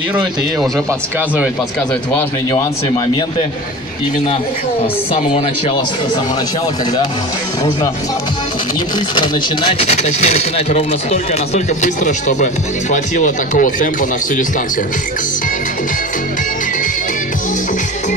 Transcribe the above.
И уже подсказывает важные нюансы и моменты именно с самого начала, когда нужно не быстро начинать, точнее начинать ровно столько, настолько быстро, чтобы хватило такого темпа на всю дистанцию.